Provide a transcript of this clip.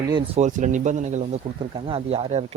சொல்லி ஒரு சில நிபந்தனைகள் வந்து கொடுத்துருக்காங்க. அது யார் யாருக்கெல்லாம்.